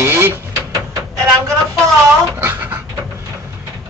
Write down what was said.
And I'm gonna fall.